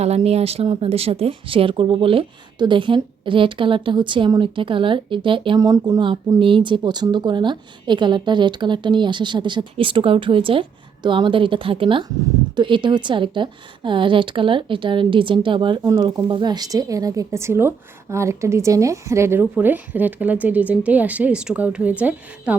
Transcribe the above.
Colour নিয়ে আসলাম আপনাদের সাথে শেয়ার করব বলে। তো দেখেন, রেড কালারটা হচ্ছে এমন একটা কালার, এটা এমন কোনো আপু নেই যে পছন্দ করে না এই কালারটা। রেড কালারটা নিয়ে আসার সাথে সাথে স্টক আউট হয়ে যায়, তো আমাদের এটা থাকে না। তো এটা হচ্ছে আরেকটা রেড কালার, এটার ডিজাইনটা আবার অন্যরকমভাবে আসছে। এর আগে একটা ছিল আরেকটা ডিজাইনে, রেডের উপরে রেড কালার যে ডিজাইনটাই আসে স্টক আউট হয়ে যায়। তো।